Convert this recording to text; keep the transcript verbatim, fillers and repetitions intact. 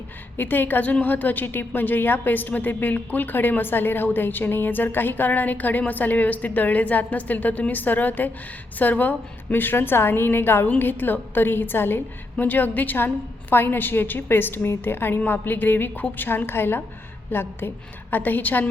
इथे एक अजून महत्त्वाची टीप म्हणजे या पेस्टमध्ये बिलकुल खडे मसाले राहू द्यायचे नाही आहे. जर काही कारणाने खडे मसाले व्यवस्थित दळले जात नसतील तर तुम्ही सरळ ते सर्व मिश्रण चाळणीने गाळून घेतलं तरीही चालेल. म्हणजे अगदी छान फाईन अशी याची पेस्ट मिळते आणि मग आपली ग्रेव्ही खूप छान खायला लागते. आता ही छान.